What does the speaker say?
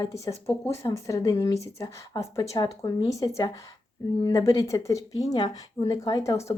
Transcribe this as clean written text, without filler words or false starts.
Спокусам в середині місяця, а з початку місяця наберіться терпіння і уникайте особливо.